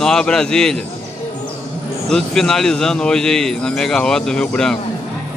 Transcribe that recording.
Nova Brasília. Tudo finalizando hoje aí na Mega Roda do Rio Branco.